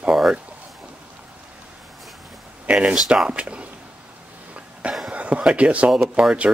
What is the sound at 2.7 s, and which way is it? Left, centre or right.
Speech, centre.